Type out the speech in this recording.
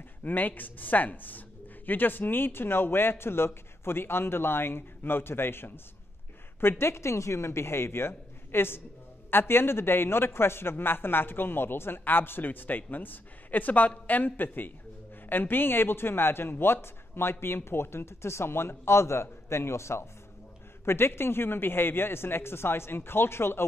Makes sense. You just need to know where to look for the underlying motivations. Predicting human behavior is, at the end of the day, not a question of mathematical models and absolute statements. It's about empathy and being able to imagine what might be important to someone other than yourself. Predicting human behavior is an exercise in cultural